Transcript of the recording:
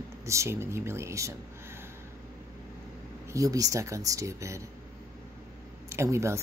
The shame and humiliation. You'll be stuck on stupid. And we both